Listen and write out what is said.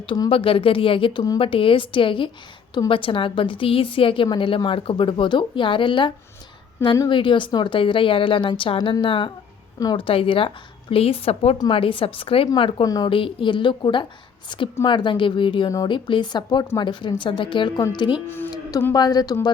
ತುಂಬ ಗರ್ಗರಿಯಾಗಿ, ತುಂಬ ಟೇಸ್ಟಿಯಾಗಿ, ತುಂಬ ಚೆನ್ನಾಗಿ ಬಂದಿತ್ತು. ಈಸಿಯಾಗಿ ಮನೆಯಲ್ಲೇ ಮಾಡ್ಕೊಬಿಡ್ಬೋದು. ಯಾರೆಲ್ಲ ನನ್ನ ವೀಡಿಯೋಸ್ ನೋಡ್ತಾ ಇದ್ದೀರಾ, ಯಾರೆಲ್ಲ ನನ್ನ ಚಾನಲ್ನ ನೋಡ್ತಾ ಇದ್ದೀರಾ, ಪ್ಲೀಸ್ ಸಪೋರ್ಟ್ ಮಾಡಿ, ಸಬ್ಸ್ಕ್ರೈಬ್ ಮಾಡ್ಕೊಂಡು ನೋಡಿ. ಎಲ್ಲೂ ಕೂಡ ಸ್ಕಿಪ್ ಮಾಡ್ದಂಗೆ ವೀಡಿಯೋ ನೋಡಿ, ಪ್ಲೀಸ್ ಸಪೋರ್ಟ್ ಮಾಡಿ ಫ್ರೆಂಡ್ಸ್ ಅಂತ ಕೇಳ್ಕೊತೀನಿ. ತುಂಬ ಅಂದರೆ ತುಂಬ.